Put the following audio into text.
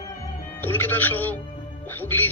কলকাতা সহ হুগলি।